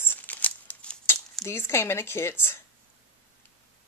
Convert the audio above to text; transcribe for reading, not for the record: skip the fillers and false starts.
These came in a kit.